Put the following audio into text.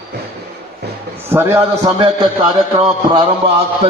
ಸರಿಯಾದ ಸಮಯಕ್ಕೆ ಕಾರ್ಯಕ್ರಮ ಪ್ರಾರಂಭ ಆಗ್ತದೆ.